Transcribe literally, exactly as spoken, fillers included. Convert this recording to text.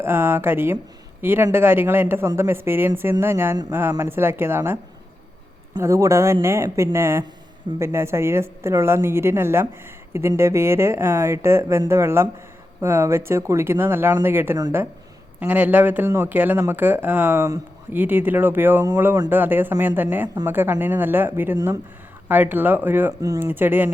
കരിയും. ഈ രണ്ട് കാര്യങ്ങൾ എൻ്റെ സ്വന്തം എക്സ്പീരിയൻസിൽ നിന്ന് ഞാൻ മനസ്സിലാക്കിയതാണ്. അതുകൂടാതെ തന്നെ പിന്നെ പിന്നെ ശരീരത്തിലുള്ള നീരിനെല്ലാം ഇതിൻ്റെ വേര് ഇട്ട് വെന്ത വെള്ളം വെച്ച് കുളിക്കുന്നത് നല്ലതാണെന്ന് കേട്ടിട്ടുണ്ട്. അങ്ങനെ എല്ലാ വിധത്തിലും നോക്കിയാലും നമുക്ക് ഈ രീതിയിലുള്ള ഉപയോഗങ്ങളുമുണ്ട്. അതേസമയം തന്നെ നമുക്ക് കണ്ണിന് നല്ല വിരുന്നും ആയിട്ടുള്ള ഒരു ചെടി തന്നെ.